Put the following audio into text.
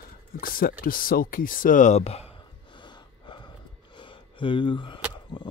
Except a sulky Serb who, well,